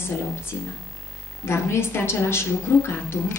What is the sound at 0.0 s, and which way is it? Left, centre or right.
A woman's voice, left.